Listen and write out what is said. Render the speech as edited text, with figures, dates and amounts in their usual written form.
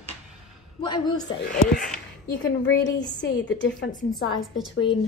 What I will say is you can really see the difference in size between